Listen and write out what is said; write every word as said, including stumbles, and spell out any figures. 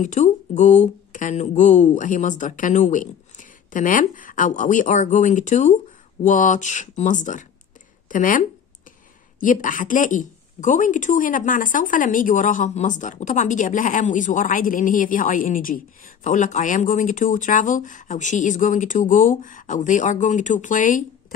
To go can go اهي مصدر canoeing، تمام؟ أو we are going to watch مصدر، تمام؟ يبقى هتلاقي going to هنا بمعنى سوف لما يجي وراها مصدر، وطبعا بيجي قبلها am و is و are عادي لأن هي فيها ing. فأقول لك I am going to travel أو she is going to go أو they are going to play.